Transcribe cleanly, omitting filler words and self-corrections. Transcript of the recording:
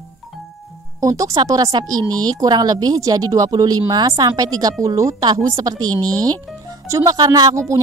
Untuk satu resep ini kurang lebih jadi 25-30 tahu seperti ini. Cuma karena aku punya